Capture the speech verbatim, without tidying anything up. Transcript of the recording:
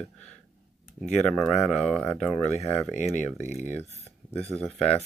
Get a Murano. I don't really have any of these. This is a fast.